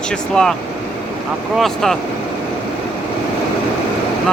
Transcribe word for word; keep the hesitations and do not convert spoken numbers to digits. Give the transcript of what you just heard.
Числа, а просто.